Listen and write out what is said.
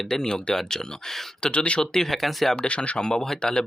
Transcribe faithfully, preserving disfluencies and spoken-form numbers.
নিয়োগ দেওয়ার জন্য। তো যদি সত্যিই ভ্যাকান্সি আপডেশন সম্ভব হয়, তাহলে।